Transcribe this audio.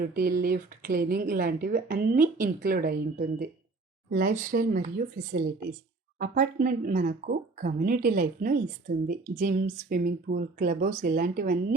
Lift, cleaning లాంటివి అన్నీ include అయి ఉంటుంది. లైఫ్ స్టైల్ మరియు ఫెసిలిటీస్. అపార్ట్మెంట్ మనకు కమ్యూనిటీ లైఫ్ను ఇస్తుంది. Gym, swimming pool, club house ఇలాంటివన్నీ.